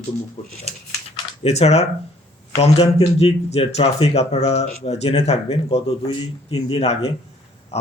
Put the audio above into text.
Move করতে পারে। এছাড়া রমজান কেন্দ্রিক যে ট্রাফিক আপনারা জেনে থাকবেন, গত 2-3 দিন আগে।